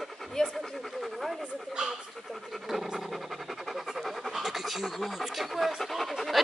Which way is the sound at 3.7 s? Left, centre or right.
Centre.